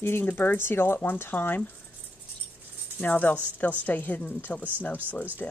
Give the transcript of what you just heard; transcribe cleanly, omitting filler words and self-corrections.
Eating the birdseed all at one time. Now they'll stay hidden until the snow slows down.